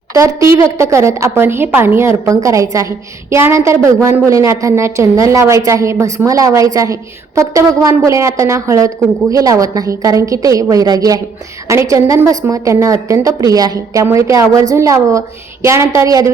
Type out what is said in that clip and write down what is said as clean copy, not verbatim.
तर ती व्यक्त करत आपण हे पाणी अर्पण करायचं आहे. यानंतर भगवान भोलेनाथांना चंदन लावायचं आहे, भस्म लावायचं आहे. फक्त भगवान भोलेनाथांना हळद कुंकू हे लावत नाही, कारण की ते वैरागी आहे आणि चंदन भस्म त्यांना अत्यंत प्रिय आहे, त्यामुळे ते आवर्जून लावावं. यानंतर या.